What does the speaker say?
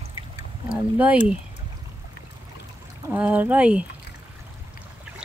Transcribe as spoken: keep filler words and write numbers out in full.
Alay. Aray.